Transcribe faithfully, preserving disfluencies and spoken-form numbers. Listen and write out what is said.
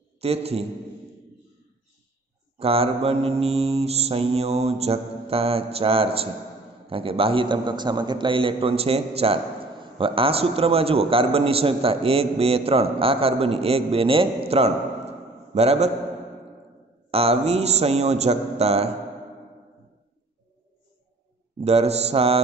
તેથી કાર્બનની સંયોજકતા ચાર છે, કારણ કે બાહ્યતમ કક્ષામાં કેટલા ઇલેક્ટ્રોન છે? ચાર. હવે આ સૂત્રમાં જુઓ, કાર્બનની સંયોજકતા એક, બે, ત્રણ, આ કાર્બનની એક, બે ને ત્રણ, બરાબર? આવી સંયોજકતા દર્શાવ.